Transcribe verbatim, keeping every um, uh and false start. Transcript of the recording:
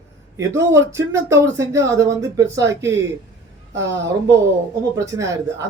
ஏதோ ஒரு சின்ன தவறு செஞ்சால் அதை வந்து பெருசாக்கி ஆஹ், ரொம்ப ரொம்ப பிரச்சனை ஆயிடுது.